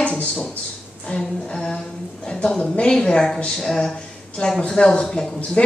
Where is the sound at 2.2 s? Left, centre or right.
Centre.